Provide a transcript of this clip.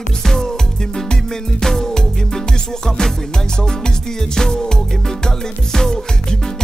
Calypso, give me the mento, give me this work and make we nice up this stage show. Give me calypso, give me.